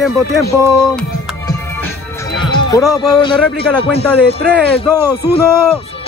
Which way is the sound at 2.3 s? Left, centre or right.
Centre.